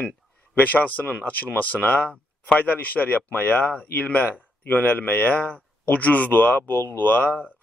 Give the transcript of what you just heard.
ve şansının açılmasına, faydalı işler yapmaya, ilme yönelmeye, ucuzluğa, bolluğa,